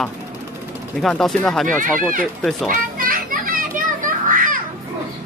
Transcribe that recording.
你看到现在还没有超过对手。